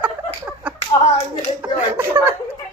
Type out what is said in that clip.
આ અહીંયા કહેવાય.